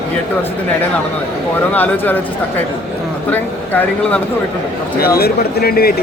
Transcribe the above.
ഈ 8 വർഷത്തിന്റെ ഇടയിൽ നടന്നത്. അപ്പോൾ ഓരോന്ന് ആലോചിച്ച് ആലോചിച്ച് സ്റ്റക്കായി പോകും. അത്രയും കാര്യങ്ങൾ നടന്നു പോയിട്ടുണ്ട് കുറച്ച്. നല്ലൊരു പടത്തിന് വേണ്ടി വെയിറ്റിംഗ്.